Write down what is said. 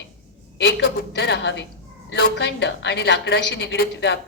एकभुक्त राहावे. लोखंड आणि लाकडाशी निगडीत.